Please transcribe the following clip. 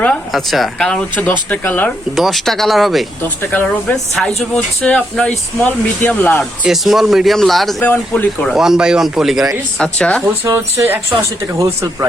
আচ্ছা। কালার হচ্ছে 10টা কালার। 10টা কালার হবে। 10টা কালার হবে। সাইজ হবে হচ্ছে আপনার small, medium, large. Small, medium, large. One poly করা। 1 বাই 1 পলি করা। আচ্ছা। হোলসেল হচ্ছে 180 টাকা হোলসেল প্রাইস।